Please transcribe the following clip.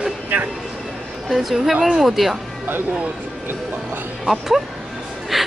내 지금 회복 모드야. 아이고, 죽겠다. 아파?